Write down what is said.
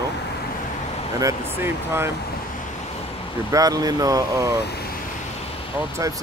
And at the same time, you're battling all types